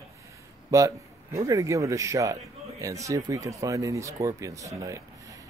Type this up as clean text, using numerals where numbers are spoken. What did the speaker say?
But we're going to give it a shot and see if we can find any scorpions tonight.